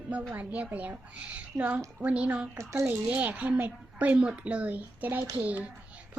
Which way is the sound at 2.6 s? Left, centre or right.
Right.